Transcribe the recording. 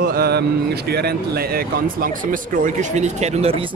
Störend, ganz langsame Scrollgeschwindigkeit und eine riesen